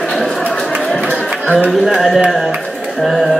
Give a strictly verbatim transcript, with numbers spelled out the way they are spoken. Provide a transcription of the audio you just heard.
Apabila ada uh,